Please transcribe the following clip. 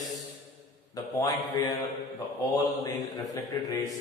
The point where all the reflected rays